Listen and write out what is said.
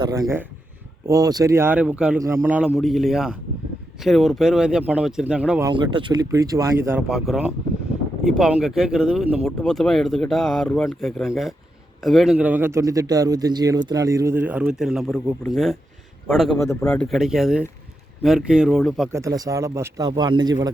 தர்றாங்க. ஓ சரி, 6.75க்கு நம்மளால் முடியலையா, சரி ஒரு பேர் வாதியாக பணம் வச்சுருந்தாங்கன்னா அவங்ககிட்ட சொல்லி பிரித்து வாங்கி தர பார்க்குறோம். இப்போ அவங்க கேட்குறது இந்த மொத்த மொத்தமாக எடுத்துக்கிட்டால் 6 ரூபான்னு கேட்குறாங்க. வேணுங்கிறவங்க 9865742067 நம்பருக்கு கூப்பிடுங்க. வடக்கு பார்த்த பிளாட்டு கிடைக்காது. மேற்கையும் ரோடு பக்கத்தில் சாலை, பஸ் ஸ்டாப்பு, அன்னஞ்சி விளக்கு.